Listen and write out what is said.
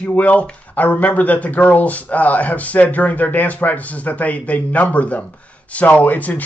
You will. I remember that the girls have said during their dance practices that they number them. So it's